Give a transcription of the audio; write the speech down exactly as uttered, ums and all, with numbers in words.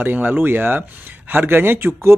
Hari yang lalu ya. Harganya cukup.